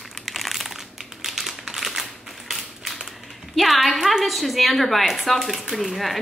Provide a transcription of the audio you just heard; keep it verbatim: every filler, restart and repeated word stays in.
Yeah, I've had this Schisandra by itself. It's pretty good.